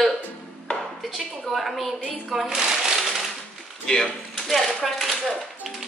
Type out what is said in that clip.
The chicken going, I mean, these going here. Yeah. We have to crush these up.